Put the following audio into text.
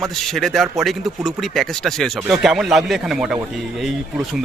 আমাদের সেরে দেওয়ার পরে কিন্তু পুরোপুরি প্যাকেজটা শেষ হবে। তো কেমন লাগলো এখানে মোটামুটি এই পুরো সুন্দর?